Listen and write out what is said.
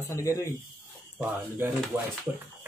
Asal negara ni? Wah, negara gua expert.